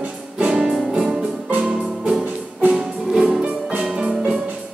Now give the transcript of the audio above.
(no speech)